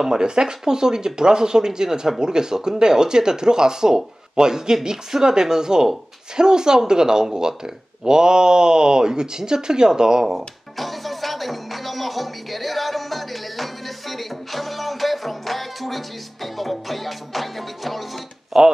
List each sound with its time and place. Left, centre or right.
0.0 s speech: right
10.8 s music: centre
18.5 s a sound: centre